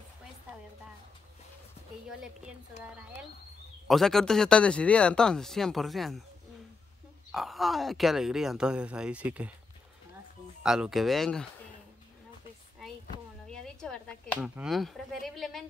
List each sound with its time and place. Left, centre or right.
3.8 s speech: centre
7.3 s speech: centre
10.6 s speech: centre
13.5 s speech: centre